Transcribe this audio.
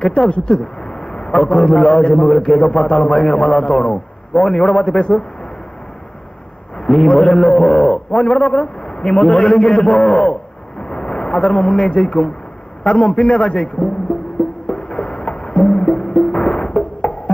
கெட்டாவி சுத்துது. பக்குவமில்லாத ஜென்மங்களுக்கு எதை பார்த்தாலும் பயங்கரமா தான் தோணும். மோகன், இவட பார்த்து பேசு. நீ முதல்ல போ. மோகன், இவட நோக்கணும். நீ முதல்ல இங்கிருந்து போ. அதர்மம் முன்னே ஜெயிக்கும், தர்மம் பின்னே தான் ஜெயிக்கும்.